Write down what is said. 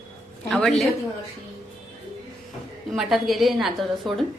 आवडले? ज्योती मावशी. मी मठात गेले ना आता सोडून.